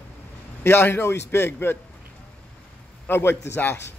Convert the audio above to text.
Yeah, I know he's big, but I wiped his ass.